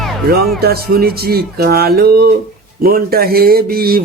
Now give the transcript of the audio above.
রংটা শুনেছি কালো, মনটা হেভি।